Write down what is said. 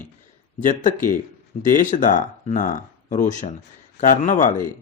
جت کے دیش دا ناں روشن کرن والے۔